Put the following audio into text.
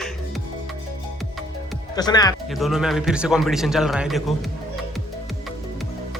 तसं नाही. ये दोनों में अभी फिर से कंपटीशन चल रहा है, देखो.